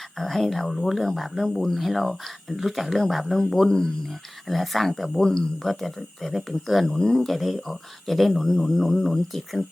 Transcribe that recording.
ให้เรารู้เรื่องบาปเรื่องบุญ ให้เรารู้จักเรื่องบาปเรื่องบุญเนี่ยและสร้างแต่บุญเพื่อจะได้เป็นเกื้อหนุนจะได้หนุนหนุนหนุนหนุนจิตขึ้น